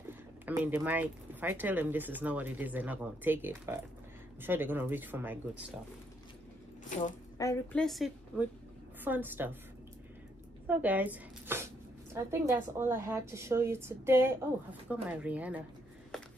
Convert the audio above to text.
I mean, they might, if I tell them this is not what it is, they're not going to take it, but I'm sure they're going to reach for my good stuff. So I replace it with fun stuff. So guys, I think that's all I had to show you today. Oh, I forgot my Rihanna.